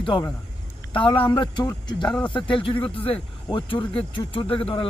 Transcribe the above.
হবে না। তাহলে আমরা চোর যারা রাস্তায় তেল চুরি করতেছে, ও চোরদেরকে ধরা।